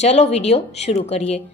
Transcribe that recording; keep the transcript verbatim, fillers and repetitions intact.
चलो वीडियो शुरू करिए।